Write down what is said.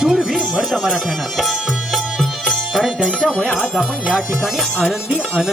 शूरवीर मर्द मराठ्यांना, कारण त्यांच्यामुळे आज आपण या ठिकाणी आनंदी आनंद.